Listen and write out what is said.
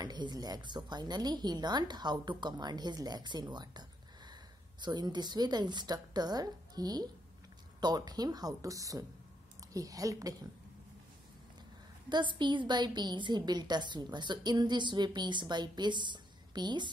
His legs. So finally he learned how to command his legs in water. So in this way the instructor, he taught him how to swim. He helped him. Thus piece by piece he built a swimmer. So in this way, piece by piece,